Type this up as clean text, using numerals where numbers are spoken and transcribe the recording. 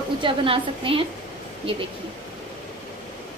ऊंचा बना सकते हैं। ये देखिए।